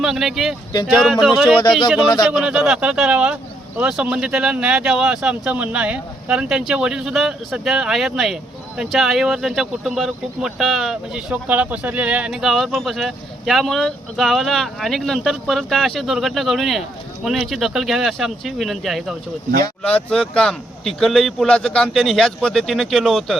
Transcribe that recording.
मागणी आहे की त्यांच्यावर मनुष्यवधाचा गुन्हा 300 200 गुन्ह्याचा दाखल करावा व संबंधिताला न्याय द्यावा असं आमचं म्हणणं आहे. कारण त्यांचे वडीलसुद्धा सध्या आयात नाही. त्यांच्या आईवर, त्यांच्या कुटुंबावर खूप मोठा म्हणजे शोककळा पसरलेला आहे आणि गावावर पण पसरला आहे. त्यामुळं गावाला अनेक नंतर परत काय अशी दुर्घटना घडू नये म्हणून याची दखल घ्यावी अशी आमची विनंती आहे गावच्या वतीने. या पुलाचं काम, टिकलई पुलाचं काम त्यांनी ह्याच पद्धतीनं केलं होतं.